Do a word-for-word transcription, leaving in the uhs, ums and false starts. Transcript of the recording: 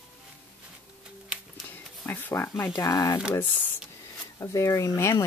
My flat, my dad was a very manly